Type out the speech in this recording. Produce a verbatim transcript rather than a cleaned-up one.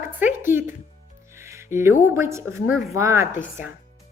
Це кіт. Любить вмиватися.